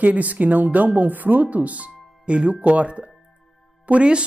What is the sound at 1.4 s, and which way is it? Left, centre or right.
Speech, right.